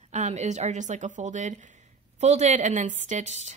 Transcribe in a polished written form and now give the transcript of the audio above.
are just like a folded and then stitched.